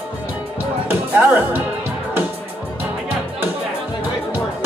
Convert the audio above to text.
Aaron.